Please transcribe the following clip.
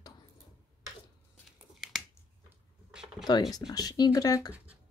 To jest nasz Y.